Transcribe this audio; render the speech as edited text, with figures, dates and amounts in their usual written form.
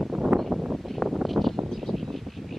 (no speech)